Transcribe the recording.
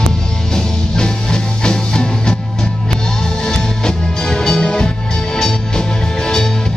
(no speech)